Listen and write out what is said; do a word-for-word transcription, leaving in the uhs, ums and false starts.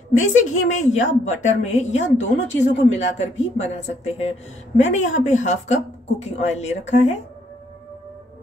देसी घी में या बटर में या दोनों चीजों को मिलाकर भी बना सकते हैं। मैंने यहाँ पे half cup cooking oil ले रखा है।